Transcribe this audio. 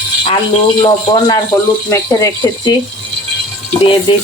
আলু, লবণ আর হলুদ মেখে রেখেছি, দিয়ে দিচ্ছি।